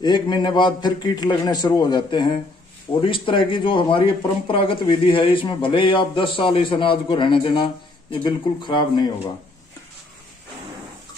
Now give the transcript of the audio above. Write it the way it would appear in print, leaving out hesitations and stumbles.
एक महीने बाद फिर कीट लगने शुरू हो जाते हैं। और इस तरह की जो हमारी परंपरागत विधि है, इसमें भले ही आप 10 साल इस अनाज को रहने देना, ये बिल्कुल खराब नहीं होगा।